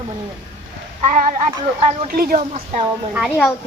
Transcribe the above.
બની. આ રોટલી જો મસ્ત આવે બની. હારી આવતી.